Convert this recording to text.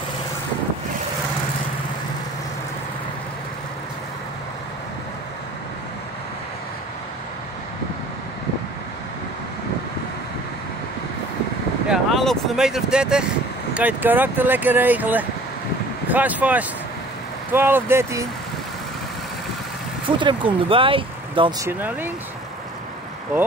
Ja, aanloop van een meter of 30. Kan je het karakter lekker regelen. Gas vast. 12, 13. Voetrem komt erbij. Dansje naar links.